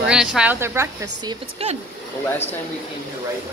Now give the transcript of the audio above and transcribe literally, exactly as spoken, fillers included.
We're gonna try out their breakfast, see if it's good. The last time we came here, right?